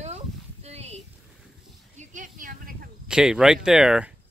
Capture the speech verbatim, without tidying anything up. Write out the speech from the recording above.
Two, three. You get me, I'm gonna come. Okay, right there.